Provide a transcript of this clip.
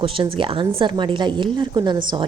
ಕ್ವಶನ್ಸ್ಗೆ answer ಮಾಡಿಲ್ಲ, ಎಲ್ಲರಿಗೂ ನಾನು ಸಾರಿ.